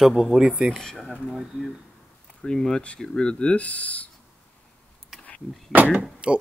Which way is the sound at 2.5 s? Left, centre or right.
Centre.